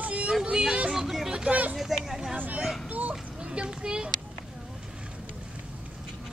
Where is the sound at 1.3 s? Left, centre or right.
Right.